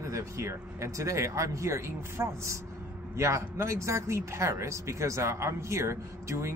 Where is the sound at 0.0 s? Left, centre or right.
Right.